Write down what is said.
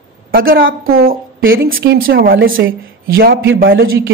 अगर आपको pairing scheme से हवाले से या फिर बायोलॉजी के।